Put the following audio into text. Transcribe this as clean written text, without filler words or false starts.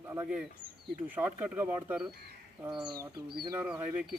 అలాగే ఇటు షార్ట్ కట్గా వాడతారు. అటు విజయనగరం హైవేకి.